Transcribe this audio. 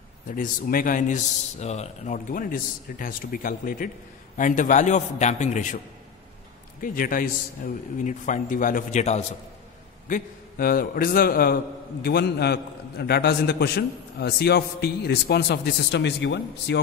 That is omega n is not given, it has to be calculated, and the value of damping ratio. Okay, zeta is, we need to find the value of zeta also. Okay, what is the given data in the question? C of t, response of the system is given. C of